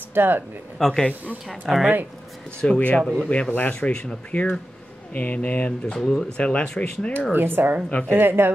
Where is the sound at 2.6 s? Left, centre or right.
Left.